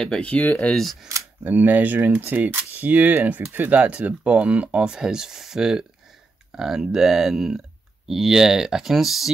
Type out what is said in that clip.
But here is the measuring tape here, and if we put that to the bottom of his foot, and then yeah, I can see.